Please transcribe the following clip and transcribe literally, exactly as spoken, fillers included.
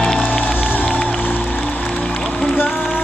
ขอบคุณครับ